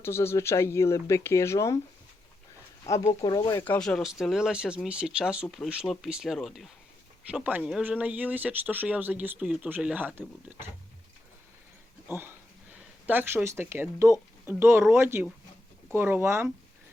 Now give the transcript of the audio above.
То зазвичай їли бики жом або корова, яка вже розстелилася, з місяць часу пройшло після родів. Що, пані, ви вже наїлися, чи то, що я взаді стою, то вже лягати будете? О. Так що ось таке. До родів коровам.